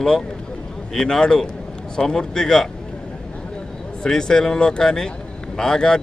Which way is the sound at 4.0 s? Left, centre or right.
Centre.